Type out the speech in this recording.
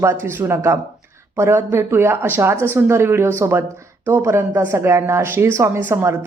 विसरू नका. परत भेटूया अशाच सुंदर व्हिडिओसोबत. तोपर्यंत सगळ्यांना श्री स्वामी समर्थ.